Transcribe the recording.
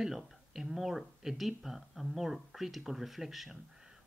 Develop a deeper and more critical reflection.